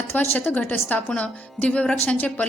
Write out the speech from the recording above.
अथवा शतघटस्थापन, दिव्य वृक्षांचे.